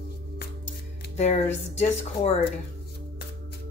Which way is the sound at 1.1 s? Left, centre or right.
Left.